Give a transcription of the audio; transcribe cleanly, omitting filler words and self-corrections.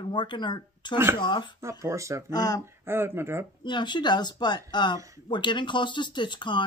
Working her tush off. Not poor Stephanie. I like my job. You know, she does, but we're getting close to StitchCon.